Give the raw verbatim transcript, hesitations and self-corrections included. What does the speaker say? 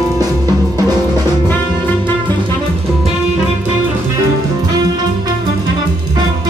(no speech)